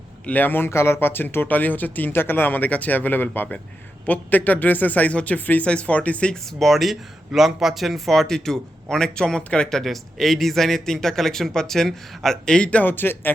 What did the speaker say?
Lemon colour পাচ্ছেন। Totally হচ্ছে তিনটা কালার আমাদের কাছে অ্যাভেলেবেল পাবেন। প্রত্যেকটা ড্রেসের সাইজ হচ্ছে free size 46 body, long পাচ্ছেন 42। অনেক চমৎকার একটা ড্রেস। এই ডিজাইনের তিনটা কালেকশন পাচ্ছেন। আর এইটা হচ্ছে।